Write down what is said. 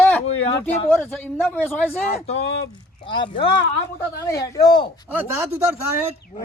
તું યાર. મોટી બોર છે, એમને વેસવાય છે. તો આ જો આ હું તો તારે હેડ્યો. અરે જા તું તાર જા હેડ.